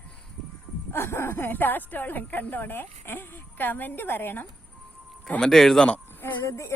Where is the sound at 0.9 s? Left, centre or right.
Left.